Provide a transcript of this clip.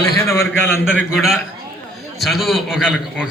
బలహీన వర్గాలందరికీ కూడా చదువు ఒక